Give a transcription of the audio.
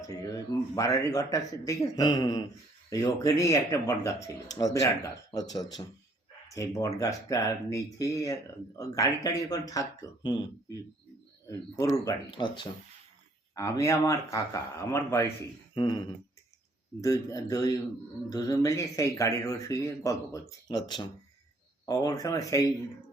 ওই বারারি ঘরটা দেখেছ তো? হুম হুম হুম। ওই ওখানেই একটা বট গাছ ছিল, বিরাট গাছ। আচ্ছা আচ্ছা। সেই বট গাছটার নিচে গাড়ি টাড়ি এখন থাকতো, গরুর গাড়ি। আচ্ছা। আমি আমার কাকা, আমার বয়সী, হুম হুম হুম। দুজন মিলে সেই গাড়ির উপর শুয়ে গল্প করছে। আচ্ছা। অপর সময় সেই।